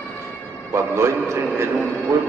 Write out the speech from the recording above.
Cuando entren en un pueblo,